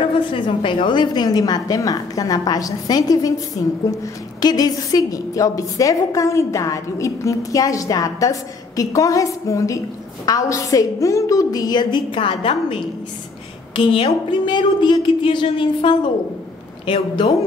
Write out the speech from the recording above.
Vocês vão pegar o livrinho de matemática na página 125, que diz o seguinte: observe o calendário e pinte as datas que correspondem ao segundo dia de cada mês. Quem é o primeiro dia que tia Janine falou? É o domingo.